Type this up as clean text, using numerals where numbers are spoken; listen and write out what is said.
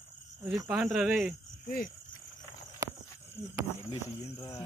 అది పాండ్రా రే. మళ్ళీ తీయండిరా.